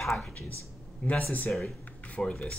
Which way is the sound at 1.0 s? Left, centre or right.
Left.